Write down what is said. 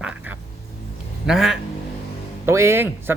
ครับ นะฮะ ตัวเอง